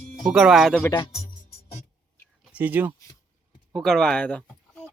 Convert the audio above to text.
શું કરવા આવ્યો તો બેટા? સીજુ, શું કરવા આવ્યો તો?